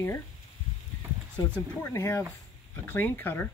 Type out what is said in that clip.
Here. So it's important to have a clean cutter.